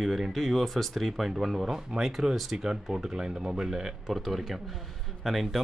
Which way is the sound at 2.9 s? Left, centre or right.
Centre.